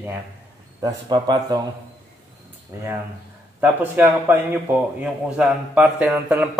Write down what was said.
Yan. Tapos papatong. Ayan. Tapos kakapain nyo po yung kung saan parte ng.